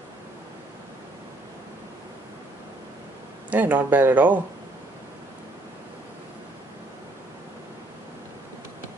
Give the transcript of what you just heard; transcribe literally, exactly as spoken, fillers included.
Yeah, not bad at all.